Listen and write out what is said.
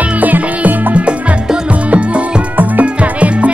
Yeni batu nunggu.